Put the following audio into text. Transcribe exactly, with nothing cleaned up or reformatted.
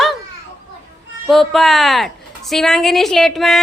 પોપટ. શિવાંગીની સ્લેટમાં.